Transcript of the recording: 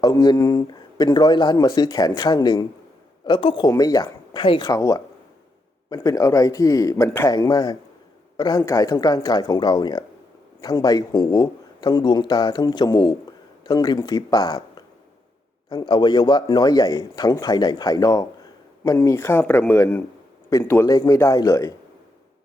เอาเงินเป็นร้อยล้านมาซื้อแขนข้างหนึ่ง แล้วก็คงไม่อยากให้เขาอ่ะ มันเป็นอะไรที่มันแพงมาก ร่างกายทั้งร่างกายของเราเนี่ย ทั้งใบหู ทั้งดวงตา ทั้งจมูก ทั้งริมฝีปาก ทั้งอวัยวะน้อยใหญ่ทั้งภายในภายนอก มันมีค่าประเมินเป็นตัวเลขไม่ได้เลย